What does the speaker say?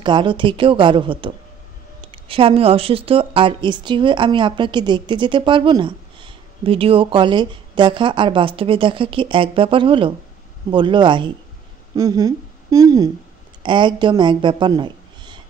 গাঢ় থেকেও গাঢ় হতো। স্বামী অসুস্থ আর স্ত্রী হয়ে আমি আপনাকে দেখতে যেতে পারবো না? ভিডিও কলে দেখা আর বাস্তবে দেখা কি এক ব্যাপার হলো? বলল আহি। হুম হুম হুম, একদম এক ব্যাপার নয়।